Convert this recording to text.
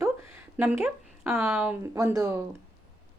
ನಮಗೆ ಒಂದು.